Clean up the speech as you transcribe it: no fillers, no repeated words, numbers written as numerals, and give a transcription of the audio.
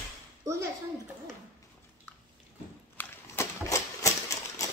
Oh, that sounds good.